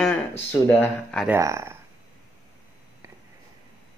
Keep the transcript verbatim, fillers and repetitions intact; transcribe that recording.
Sudah ada.